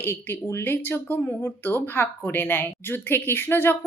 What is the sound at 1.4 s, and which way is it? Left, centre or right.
A woman's voice, left.